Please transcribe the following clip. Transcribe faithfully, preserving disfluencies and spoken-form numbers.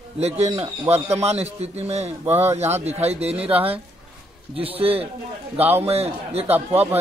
लेकिन वर्तमान स्थिति में वह यहाँ दिखाई दे नहीं रहा है, जिससे गांव में एक अफवाह।